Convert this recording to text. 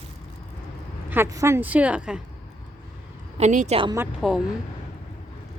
หัดฟั่นเชือกค่ะ อันนี้จะเอามัดผม